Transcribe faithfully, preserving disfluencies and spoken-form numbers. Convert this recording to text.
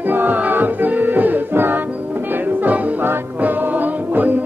ความซื่อสัตย์เป็นสมบัติของคน